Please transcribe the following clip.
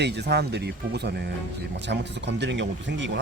이제 사람들이 보고서는 이제 막 잘못해서 건드리는 경우도 생기곤.